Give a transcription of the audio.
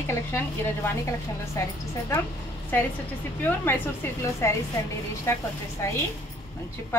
Collection ఈరోజు వాణి కలెక్షన్లో శారీస్ చూసేద్దాం. శారీస్ వచ్చేసి ప్యూర్ మైసూర్ సిల్క్లో శారీస్ అండి. రీస్టాక్ వచ్చేసాయి. మంచి.